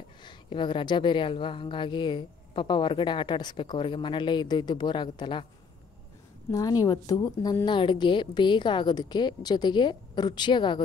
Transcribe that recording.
ಇವಾಗ ರಜಾ ಬೇರೆ ಅಲ್ವಾ, ಹಾಗಾಗಿ ಪಾಪ ಹೊರಗಡೆ ಆಟ ಆಡಿಸ್ಬೇಕು ಅವ್ರಿಗೆ, ಮನೆಯಲ್ಲೇ ಇದ್ದು ಇದ್ದು ಬೋರ್ ಆಗುತ್ತಲ್ಲ. ನಾನಿವತ್ತು ನನ್ನ ಅಡುಗೆ ಬೇಗ ಆಗೋದಕ್ಕೆ ಜೊತೆಗೆ ರುಚಿಯಾಗಿ.